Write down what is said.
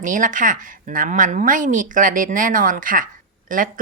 นี้ละค่ะ น้ำมันไม่มีกระเด็นแน่นอนค่ะ และ